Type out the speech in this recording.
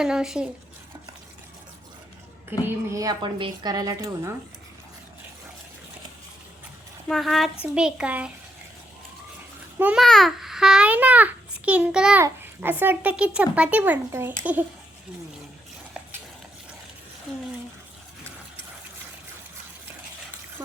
बनवशील? Cream हे आपण bake करायला ठेवू ना. मग हाच बेक आहे मम्मा. हा आहे ना स्किन कलर, असं वाटतं की चपाती बनतोय.